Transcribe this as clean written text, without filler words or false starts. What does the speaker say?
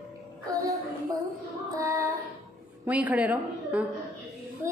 वहीं खड़े रहो। हाँ।